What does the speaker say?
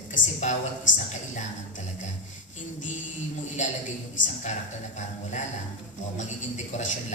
Kasi bawat isa kailangan talaga. Hindi mo ilalagay yung isang character na parang wala lang o magiging dekorasyon.